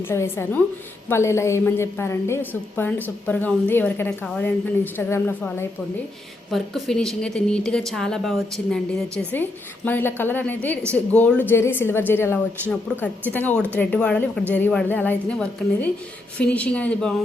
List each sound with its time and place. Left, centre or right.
0.0 s a woman's voice: centre